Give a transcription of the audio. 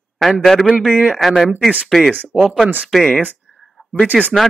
And there will be an empty space, open space, which is not